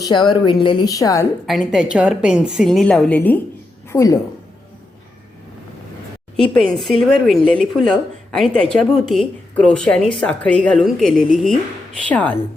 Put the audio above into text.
क्रोशावर विणलेली शाल आणि त्याच्यावर पेन्सिलनी लावलेली फुलं. ही पेन्सिलवर विणलेली फुलं आणि त्याच्याभोवती क्रोशानी साखळी घालून केलेली ही शाल.